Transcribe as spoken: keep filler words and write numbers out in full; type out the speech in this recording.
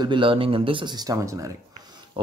Will be learning in this system engineering.